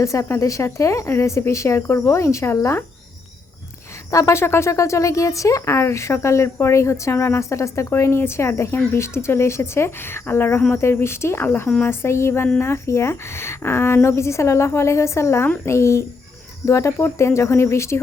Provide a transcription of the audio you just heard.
আপনাদের সাথে recipe share করব ইনশাআল্লাহ। তো আবার সকাল সকাল চলে গিয়েছে, আর সকালের পরেই হচ্ছে আমরা নাস্তা টাস্তা করে নিয়েছি। আর দেখেন বৃষ্টি চলে এসেছে, আল্লাহর রহমতের বৃষ্টি। আল্লাহুম্মা সাইয়্যিবান নাফিয়া। নবীজি সাল্লাল্লাহু আলাইহি ওয়াসাল্লাম এই দোয়াটা পড়তেন যখনই বৃষ্টি।